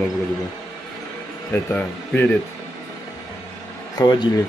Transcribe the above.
Вроде бы. Это перед холодильником.